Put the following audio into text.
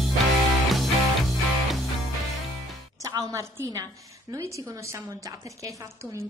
Ciao Martina, noi ci conosciamo già perché hai fatto un